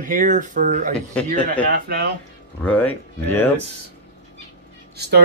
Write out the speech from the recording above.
Here for a year and a half now. Right. Yep. It's starting.